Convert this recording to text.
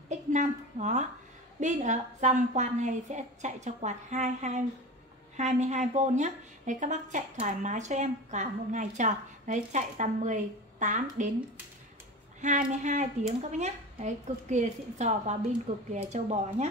X5. Đó. Pin ở dòng quạt này sẽ chạy cho quạt 22V nhé. Đấy, các bác chạy thoải mái cho em cả một ngày trời. Đấy, chạy tầm 18 đến 22 tiếng các bác nhé. Đấy, cực kỳ xịn sò và pin cực kỳ trâu bò nhé.